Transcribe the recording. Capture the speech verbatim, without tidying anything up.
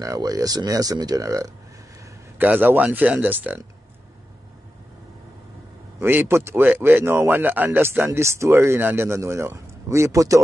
Or what? You see me, I see me general. Because I want to understand. We put, we, we no one understand this story and them don't know now. We put out.